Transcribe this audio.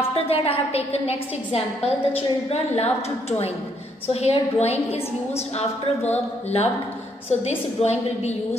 After that, I have taken next example, the children loved drawing. So here drawing is used after verb loved. So this drawing will be used.